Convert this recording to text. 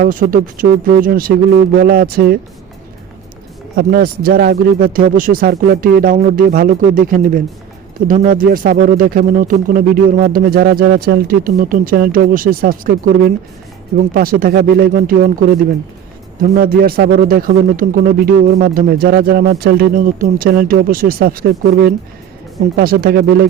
কাগজপত্র প্রয়োজন সেগুলো বলা আছে। আপনারা যারা আগ্রহী প্রার্থী, অবশ্যই সার্কুলারটি ডাউনলোড দিয়ে ভালো করে দেখে নেবেন। তো ধন্যবাদ ভিউয়ার্স, আবারও দেখাবেন নতুন কোনো ভিডিওর মাধ্যমে। যারা যারা চ্যানেলটি নতুন, চ্যানেলটি অবশ্যই সাবস্ক্রাইব করবেন এবং পাশে থাকা বেল আইকনটি অন করে দিবেন। ধন্যবাদ ভিউয়ার্স, আবারও দেখাবে নতুন কোনো ভিডিওর মাধ্যমে। যারা যারা আমার চ্যানেলটি নতুন, চ্যানেলটি অবশ্যই সাবস্ক্রাইব করবেন এবং পাশে থাকা বেল।